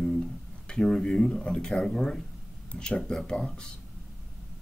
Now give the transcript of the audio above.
Peer-reviewed under category and check that box.